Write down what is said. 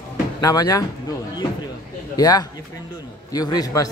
Namanya? Yufri. Ya? Yufri.